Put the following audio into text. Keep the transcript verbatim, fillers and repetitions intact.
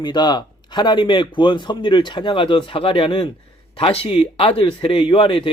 하나님의 구원 섭리를 찬양하던 사가랴는 다시 아들 세례 요한에 대해.